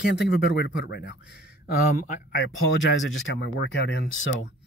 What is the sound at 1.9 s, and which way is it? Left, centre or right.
Speech, left.